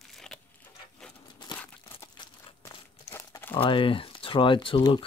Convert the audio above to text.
I tried to look